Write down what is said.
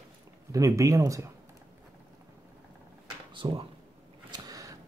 Den är B om C. Så.